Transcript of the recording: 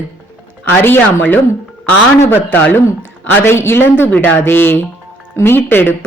அறியாமலும் ஆணவத்தாலும் அதை இழந்து விடாதே. மீட்டெடுப்பது.